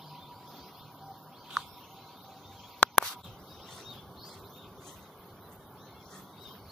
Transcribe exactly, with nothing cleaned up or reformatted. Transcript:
(no speech)